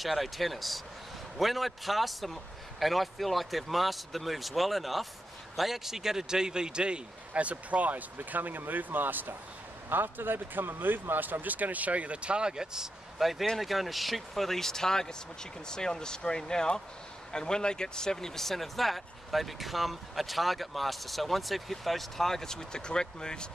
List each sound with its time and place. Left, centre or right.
0.0 s a man's voice: centre
13.2 s speech: centre